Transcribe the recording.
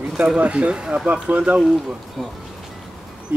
Está abafando a uva.